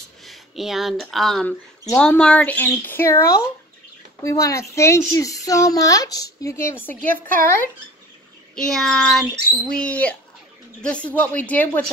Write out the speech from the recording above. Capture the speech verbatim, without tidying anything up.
And um, Walmart and Carol, we want to thank you so much. You gave us a gift card, and we, this is what we did with